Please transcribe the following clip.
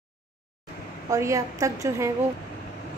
और ये अब तक जो है वो।